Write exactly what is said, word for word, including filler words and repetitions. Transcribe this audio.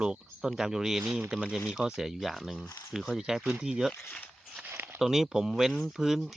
ลูกต้นจามจุรีนี่มันจะมันจะมีข้อเสียอยู่อย่างหนึ่งคือเขาจะใช้พื้นที่เยอะ ตรงนี้ผมเว้นพื้น